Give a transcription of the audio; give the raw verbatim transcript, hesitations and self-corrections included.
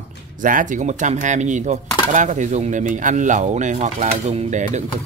Giá chỉ có một trăm hai mươi nghìn thôi. Các bác có thể dùng để mình ăn lẩu này, hoặc là dùng để đựng thực.